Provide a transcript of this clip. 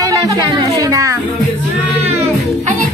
Lang siya na sina.